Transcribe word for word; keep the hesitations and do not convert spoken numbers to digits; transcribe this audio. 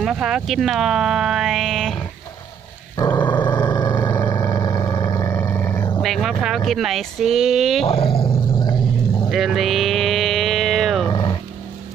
มะพร้าวกินหน่อย แบ่งมะพร้าวกินหน่อยสิ เร็วๆ